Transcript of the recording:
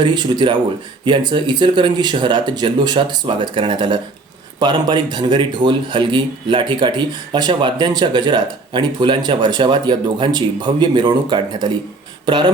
श्रुती राऊळ यांचं इचलकरंजी शहरात जल्लोषात स्वागत करण्यात आलं. पारंपरिक धनगरी ढोल, हलगी, लाठीकाठी अशा वाद्यांच्या गजरात आणि फुलांच्या वर्षावात या दोघांची भव्य मिरवणूक काढण्यात आली. प्रारंभी.